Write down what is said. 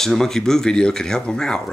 The Monkey Boo video could help them out.